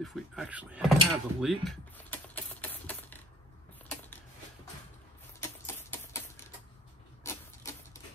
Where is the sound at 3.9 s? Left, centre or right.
Centre.